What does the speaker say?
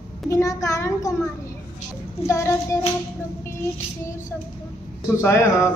बिना कारण को मारे हैं, दर्द दे रहा पूरा पीठ सिर सबको। स्कूल से आया ना।